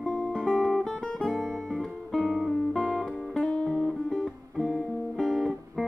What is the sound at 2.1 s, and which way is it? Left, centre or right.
Music, centre.